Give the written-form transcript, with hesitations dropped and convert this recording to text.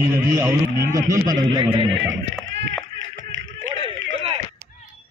அவரும் நீங்க ஃபீல் பண்றதுக்குள்ள உடனே விட்டாங்க.